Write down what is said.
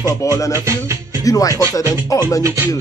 For ball and a field. You know I hotter than all man you kill.